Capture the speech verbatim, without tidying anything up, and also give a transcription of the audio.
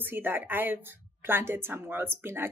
See that I've planted some wild spinach.